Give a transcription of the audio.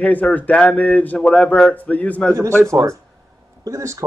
Case there's damage and whatever, so they use them as replacements. Look at this card.